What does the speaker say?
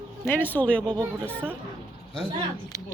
Neresi oluyor baba burası? He?